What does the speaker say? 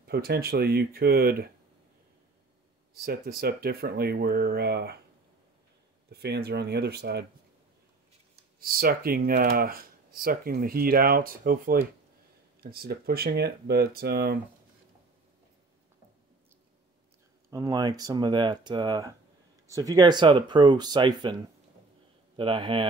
Potentially you could set this up differently where the fans are on the other side, sucking the heat out, hopefully, instead of pushing it. But unlike some of that, so if you guys saw the ProSiphon that I